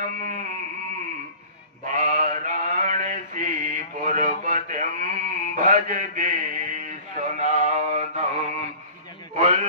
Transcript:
वाराणसी पुरपतिं भज विश्वनाथम्।